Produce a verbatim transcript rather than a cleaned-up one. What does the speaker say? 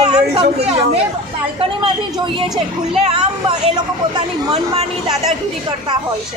અમે બાલ્કનીમાંથી જોઈએ છે, ખુલ્લે આમ એ લોકો પોતાની મનમાની દાદાગીરી કરતા હોય છે.